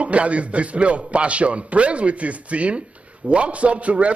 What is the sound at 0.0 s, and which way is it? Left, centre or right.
A man's voice, right.